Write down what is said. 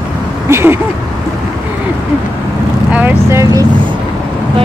Our service.